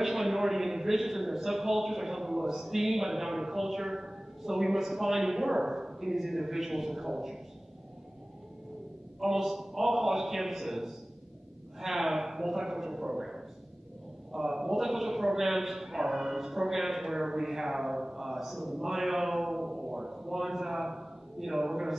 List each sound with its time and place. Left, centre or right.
0.0 s a man's voice: centre
9.2 s a man's voice: centre